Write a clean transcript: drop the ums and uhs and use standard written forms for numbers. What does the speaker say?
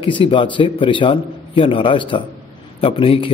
किसी बात से परेशान या नाराज था। अपने ही।